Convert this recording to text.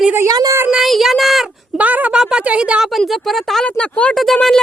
इथं येणार नाही येणार. 12 बापाच्या इथं आपण जर परत आलात ना, कोर्ट जमानलं.